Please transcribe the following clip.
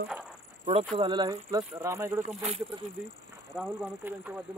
Product झालेला आहे. Plus Rama agro कंपनीचे प्रतिनिधी राहुल भानुसाहेब यांच्या माध्यमातून.